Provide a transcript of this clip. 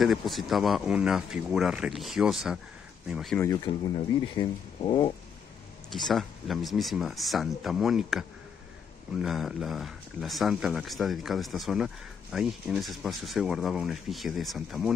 Se depositaba una figura religiosa, me imagino yo que alguna virgen o quizá la mismísima Santa Mónica, la santa a la que está dedicada esta zona. Ahí en ese espacio se guardaba una efigie de Santa Mónica.